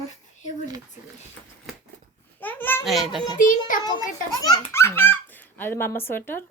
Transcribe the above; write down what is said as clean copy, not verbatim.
Favourite জিনিস। এই দেখেন। তিনটা পকেট আছে। আর মামা সোয়েটার।